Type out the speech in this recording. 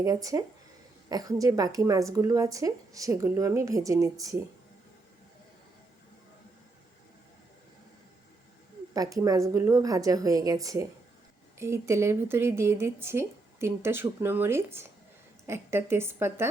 গেছে। এখন যে বাকি মাছগুলো আছে সেগুলো আমি ভেজে নিচ্ছি। বাকি মাছগুলোও ভাজা হয়ে গেছে। এই তেলের ভেতরেই দিয়ে দিচ্ছি 3টা শুকনো মরিচ, একটা তেজপাতা।